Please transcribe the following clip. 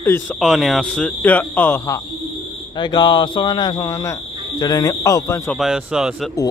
12年10月2号，那个松安站9:02所8月4号是5。